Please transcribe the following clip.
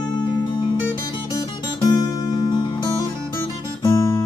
(no speech)